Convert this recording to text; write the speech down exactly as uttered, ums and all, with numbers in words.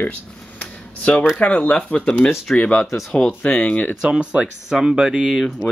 So we're kind of left with the mystery about this whole thing. It's almost like somebody was